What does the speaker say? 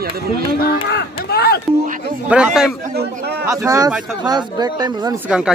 Break time. First break time rwnani swkang.